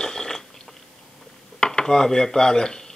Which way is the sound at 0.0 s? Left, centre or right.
Centre.